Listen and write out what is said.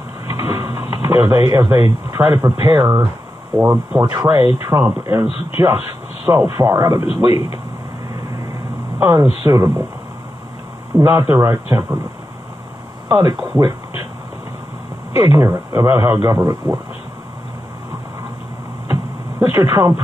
As they try to prepare or portray Trump as just so far out of his league. Unsuitable. Not the right temperament. Unequipped. Ignorant about how government works. Mr. Trump